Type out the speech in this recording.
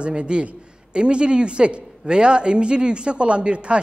Malzeme değil. Emiciliği yüksek veya emiciliği yüksek olan bir taş.